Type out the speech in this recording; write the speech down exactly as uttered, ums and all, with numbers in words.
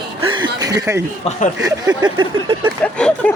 Guys.